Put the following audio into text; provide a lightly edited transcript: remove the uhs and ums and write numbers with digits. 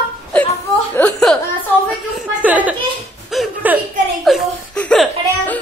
अब वो सोफे के ऊपर चढ़ के ठीक करेगी वो खड़े।